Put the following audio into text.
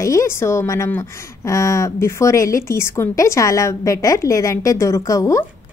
So మనం before వెళ్ళి తీసుకుంటే చాలా బెటర్, లేదంటే దొరకవు.